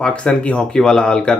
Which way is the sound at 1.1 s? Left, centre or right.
Left.